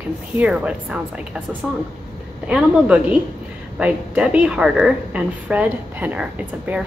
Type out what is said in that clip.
Can hear what it sounds like as a song. The Animal Boogie by Debbie Harter and Fred Penner. It's a Bear